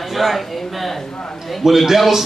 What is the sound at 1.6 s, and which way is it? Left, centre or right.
Speech, centre.